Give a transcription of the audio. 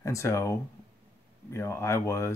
And so, I was